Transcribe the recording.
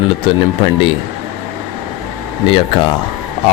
నింపండి. నీ యొక్క.